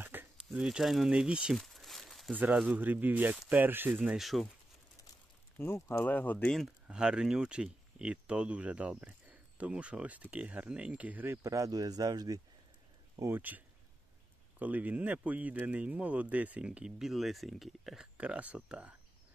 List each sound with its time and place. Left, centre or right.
0.0 s a sound: right
0.5 s speech: centre
1.6 s a sound: centre
2.3 s speech: right
4.2 s speech: centre
5.6 s speech: left
6.0 s speech: left
6.9 s speech: centre
11.2 s speech: right
13.3 s speech: right
14.6 s speech: right
17.0 s speech: centre
18.1 s speech: centre